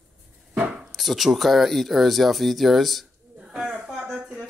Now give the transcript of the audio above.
So true, Kyra eat hers, you have to eat yours? Kyra, part that to the